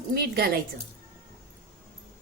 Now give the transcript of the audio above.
मीठ घालायचं.